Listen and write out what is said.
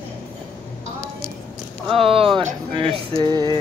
Oh, mercy.